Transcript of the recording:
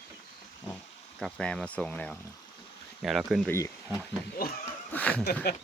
อ๋อกาแฟมาส่งแล้วนะเดี๋ยวเราขึ้นไปอีกอ๋อนั่น